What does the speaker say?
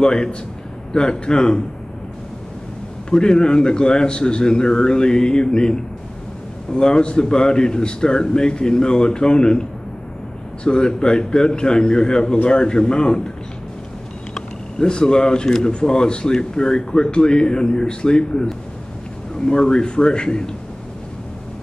Lights.com. Putting on the glasses in the early evening allows the body to start making melatonin so that by bedtime you have a large amount. This allows you to fall asleep very quickly and your sleep is more refreshing.